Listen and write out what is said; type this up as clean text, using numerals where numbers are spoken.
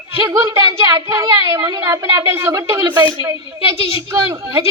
हे गुण त्यांची आठवणी आहे, म्हणून आपण आपल्या सोबत ठेवलं पाहिजे. याची शिकवण ह्याची.